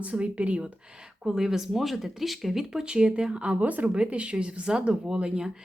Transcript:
Період, коли ви зможете трішки відпочити або зробити щось в задоволення.